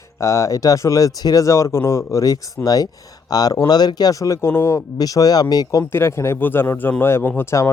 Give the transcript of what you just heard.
এটা আসলে ছিঁড়ে যাওয়ার কোনো রিস্ক নাই। আর ওনাদেরকে আসলে কোনো বিষয়ে আমি কমতি রাখি নাই বোঝানোর জন্য, এবং হচ্ছে আমার।